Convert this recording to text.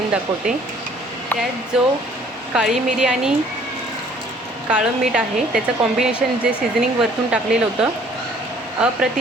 दाखवते. त्यात जो काळी मिरी आणि काळं मीठ आहे त्याचं कॉम्बिनेशन जे सीझनिंग वरतून टाकलेलं होतं, अप्रतिम.